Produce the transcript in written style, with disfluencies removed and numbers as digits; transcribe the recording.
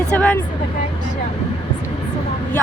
Neyse ben Da kaymış ya. Sıkıntısı olan.